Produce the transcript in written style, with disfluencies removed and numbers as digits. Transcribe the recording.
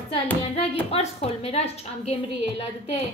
ძალიან რა გიყვარს ხოლმე, რას ჭამ გემრიელად, დე?